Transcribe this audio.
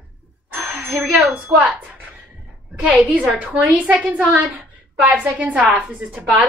Here we go, squat. Okay, these are 20 seconds on, 5 seconds off. This is Tabata.